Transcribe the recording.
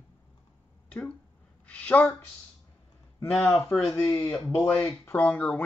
2. Sharks. Now for the Blake Pronger.